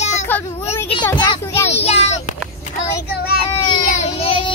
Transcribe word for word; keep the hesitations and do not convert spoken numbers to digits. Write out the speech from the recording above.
Because when we get the grass, we gotta be.